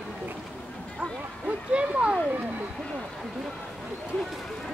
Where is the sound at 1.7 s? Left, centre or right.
Right.